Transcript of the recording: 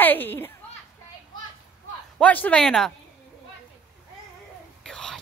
Cade. Watch Savannah. God.